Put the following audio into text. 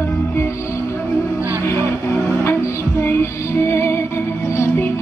Distance and spaces.